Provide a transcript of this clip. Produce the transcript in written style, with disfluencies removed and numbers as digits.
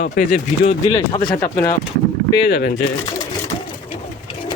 পেজে ভিডিও দিলে সাথে সাথে আপনারা পেয়ে যাবেন যে।